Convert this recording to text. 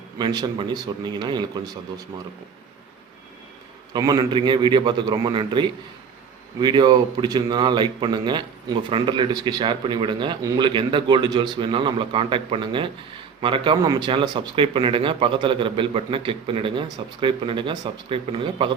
Mention பண்ணி சொன்னீங்கன்னா எங்களுக்கு கொஞ்சம் சந்தோஷமாக இருக்கும். ரொம்ப நன்றிங்க. வீடியோ பார்த்துக்கு ரொம்ப நன்றி. வீடியோ பிடிச்சிருந்தனா லைக் பண்ணுங்கள். உங்கள் ஃப்ரெண்ட் ரிலேட்டிவ்ஸ்க்கு ஷேர் பண்ணி விடுங்க. உங்களுக்கு எந்த கோல்டு ஜுவல்ஸ் வேணாலும் நம்மளை காண்டாக்ட் பண்ணுங்கள். மறக்காமல் நம்ம சேனலை சப்ஸ்கிரைப் பண்ணிவிடுங்க. பக்கத்தில் இருக்கிற பெல் பட்டனை கிளிக் பண்ணிவிடுங்க. சப்ஸ்கிரைப் பண்ணிவிடுங்க, சப்ஸ்கிரைப் பண்ணிவிடுங்க. பக்கத்தில்.